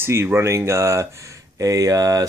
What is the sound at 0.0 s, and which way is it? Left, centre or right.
Speech, right.